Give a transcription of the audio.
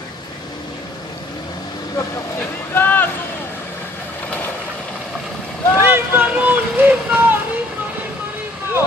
Ritmo, ritmo, ritmo, ritmo, ritmo!